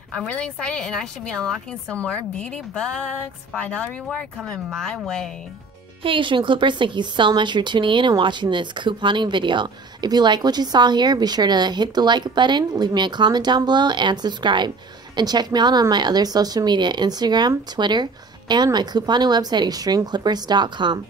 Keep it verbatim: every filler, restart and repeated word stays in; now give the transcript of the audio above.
I'm really excited, and I should be unlocking some more beauty bucks. five dollar reward coming my way. Hey Extreme Clippers, thank you so much for tuning in and watching this couponing video. If you like what you saw here, be sure to hit the like button, leave me a comment down below, and subscribe. And check me out on my other social media, Instagram, Twitter, and my couponing website, extreme clippers dot com.